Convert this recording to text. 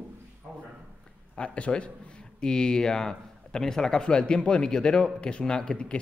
Ah, eso es. Y también está La cápsula del tiempo de Miqui Otero, que es una que